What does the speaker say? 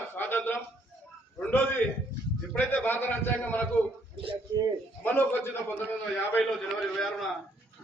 స్వాతంత్రం. రెండోది, ఎప్పుడైతే భారత రాజ్యాంగం మనకు అమల్లోకి వచ్చిందో 1950లో జనవరి 26న.